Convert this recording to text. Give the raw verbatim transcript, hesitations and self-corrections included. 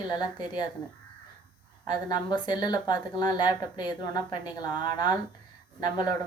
தெரியாதுன்னு. அது நம்ம செல்லில் பார்த்துக்கலாம், லேப்டாப்பில் எது வேணால் பண்ணிக்கலாம். ஆனால் நம்மளோட.